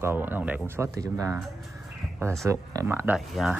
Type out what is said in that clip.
Cầu dòng đẩy công suất thì chúng ta có thể sử dụng cái mạ đẩy.